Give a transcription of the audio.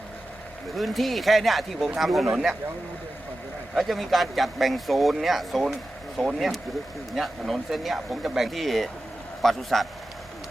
พื้นที่แค่เนี้ยที่ผมทำถนนเนี่ย แล้วจะมีการจัดแบ่งโซนเนี้ยโซนเนี้ย เนี่ยถนนเส้นเนี้ยผมจะแบ่งที่ ปศุสัตว์